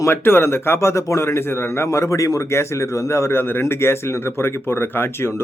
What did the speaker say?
மற்றவர் அந்த காப்பாற்ற போனவர் என்ன செய்யறாருன்னா மறுபடியும் ஒரு கேஸ் சிலிண்டர் வந்து அவர் அந்த 2 கேஸ் சிலிண்டரை புறக்கி போடுற காட்சி உண்டு.